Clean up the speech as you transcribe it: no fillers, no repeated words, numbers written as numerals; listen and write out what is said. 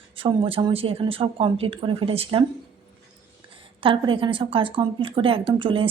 সব মোছামুছি এখানে সব কমপ্লিট করে ফেলেছিলাম। তারপরে এখানে সব কাজ কমপ্লিট করে একদম চলে।